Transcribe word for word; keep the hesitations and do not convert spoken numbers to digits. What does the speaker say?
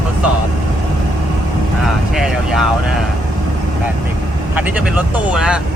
ทดสอบ อ่า แช่ยาวๆนะ แปดสิบคันนี้จะเป็นรถตู้นะฮะ